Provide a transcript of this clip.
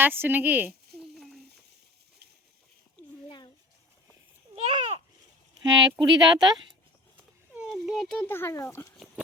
আসছে নাকি? হ্যাঁ, কুড়ি দাও তো। ধরো।